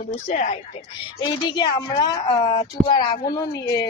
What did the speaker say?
নুডলসের আইটেম। এইদিকে আমরা চুলার আগুনও নিয়ে।